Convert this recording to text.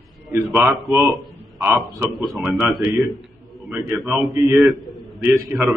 इस बात को आप सबको समझना चाहिए। तो मैं कहता हूं कि ये देश के हर